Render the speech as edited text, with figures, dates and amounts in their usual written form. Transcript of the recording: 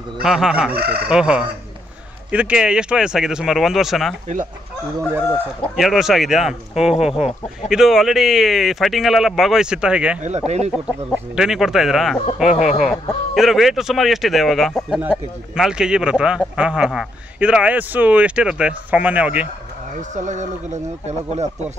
ಹಾಂ ಹಾಂ ಹಾಂ ಓಹೋ, ಇದಕ್ಕೆ ಎಷ್ಟು ವಯಸ್ಸಾಗಿದೆ ಸುಮಾರು? ಒಂದು ವರ್ಷನಾ? ಇಲ್ಲ, ಇದು ಒಂದು 2 ವರ್ಷ. 2 ವರ್ಷ ಆಗಿದೆಯಾ? ಓಹೋ ಹೋ. ಇದು ಆಲ್ರೆಡಿ ಫೈಟಿಂಗಲ್ಲೆಲ್ಲ ಭಾಗವಹಿಸಿತ್ತಾ ಹೇಗೆ? ಇಲ್ಲ, ಟ್ರೈನಿಂಗ್ ಕೊಟ್ಟಿದ್ದಾರೆ. ಟ್ರೈನಿಂಗ್ ಕೊಡ್ತಾ ಇದ್ದೀರಾ? ಓಹೋ ಹೋ. ಇದರ ವೇಟು ಸುಮಾರು ಎಷ್ಟಿದೆ ಇವಾಗ? ಇದು 4 kg. 4 kg ಬರುತ್ತಾ? ಹಾಂ ಹಾಂ ಹಾಂ. ಇದರ ಆಯಸ್ಸು ಎಷ್ಟಿರುತ್ತೆ ಸಾಮಾನ್ಯವಾಗಿ? ಆಯಸ್ಸೆಲ್ಲ ಹೇಳೋಕಿಲ್ಲ ನೀವು, ಕೆಲವು ಕೋಳಿ 10 ವರ್ಷ.